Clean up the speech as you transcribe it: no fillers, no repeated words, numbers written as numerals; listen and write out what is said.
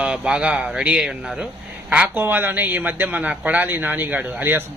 బాగా రెడీ అయి ఉన్నారు. ఆ కోవాలోనే ఈ మధ్య మన కొడాలి నానిగాడు అలియాస్.